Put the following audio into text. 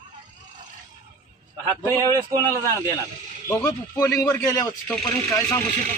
हक्क यावेळेस कोणाला जाणार देणार? बघू, पोलिंगवर गेल्यावर, तोपर्यंत काय सांगू शकत.